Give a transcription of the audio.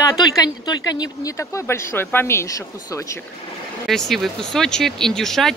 Да, только не такой большой, поменьше кусочек. Красивый кусочек, индюшатина.